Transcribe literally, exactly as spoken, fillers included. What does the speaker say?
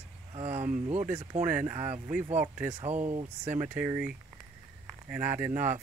Um, a little disappointed. Uh, we've walked this whole cemetery and I did not.